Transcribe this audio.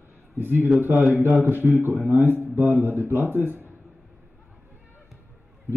Iz igre odhaja igralka s številko 11 Barla de Places. V